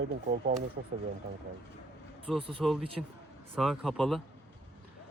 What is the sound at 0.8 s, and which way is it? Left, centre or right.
Speech, right.